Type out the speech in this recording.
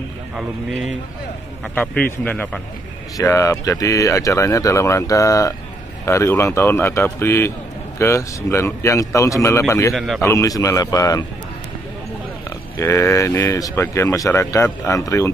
Alumni Akabri 98. Siap. Jadi acaranya dalam rangka hari ulang tahun Akabri ke 9 yang tahun 98 ya, 98. Alumni 98. Oke, ini sebagian masyarakat antri.